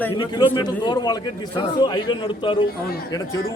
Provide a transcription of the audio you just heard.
ఇన్ని కిలోమీటర్ల దూరం వాళ్ళకి డిస్టెన్స్ హైవే నడుపుతారు. ఇక్కడ చెరువు.